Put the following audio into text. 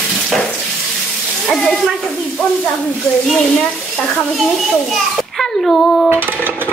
Also ich meinte wie unser Hügel. Nee, ne? Da komme ich nicht hoch. Hallo.